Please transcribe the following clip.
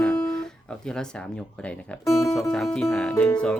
5 เอาทีละ 3 ยกก็ได้นะครับ 1 2 3 4 5 1 2